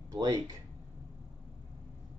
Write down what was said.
Blake.